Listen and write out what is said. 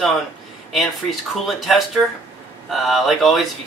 On antifreeze coolant tester. Like always, if you